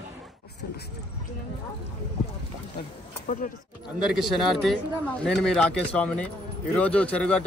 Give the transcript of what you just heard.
అందరికీ శరణార్థి. నేను మీ రాకేష్ స్వామిని. ఈరోజు చెరుగట్టు.